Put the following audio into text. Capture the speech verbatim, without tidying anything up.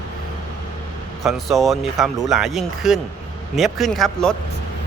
คอนโซลมีความหรูหรายิ่งขึ้น เนียบขึ้นครับรถ